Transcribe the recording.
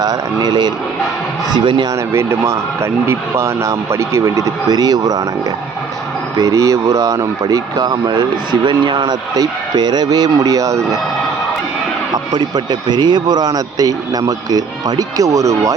அந்நிலையில் சிவஞானம் வேண்டுமா? கண்டிப்பாக நாம் படிக்க வேண்டியது பெரிய புராணங்க. பெரிய புராணம் படிக்காமல் சிவஞானத்தை பெறவே முடியாதுங்க. அப்படிப்பட்ட பெரிய புராணத்தை நமக்கு படிக்க ஒரு